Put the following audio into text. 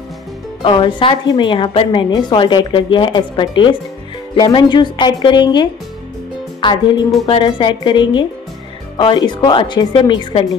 और साथ ही में यहाँ पर मैंने सॉल्ट ऐड कर दिया है as per taste. Lemon juice add करेंगे, आधे नींबू का रस ऐड करेंगे और इसको अच्छे से मिक्स कर लेंगे।